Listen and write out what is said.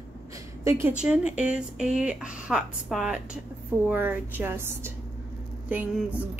The kitchen is a hot spot for just things.